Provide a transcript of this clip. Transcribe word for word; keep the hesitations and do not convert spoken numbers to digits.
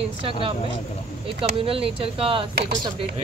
Instagram में एक communal nature का स्टेटस अपडेट।